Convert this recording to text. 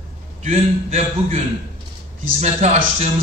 Dün ve bugün hizmete açtığımız